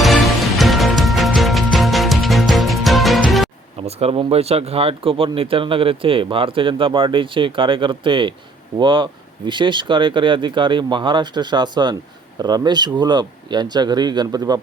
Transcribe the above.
नमस्कार. मुंबईच्या घाटकोपर नित्यानंदनगर येथे भारतीय जनता पार्टीचे कार्यकर्ते व विशेष कार्यकारी अधिकारी, महाराष्ट्र शासन, रमेश घोलप यांच्या घरी गणपती बाप्पा.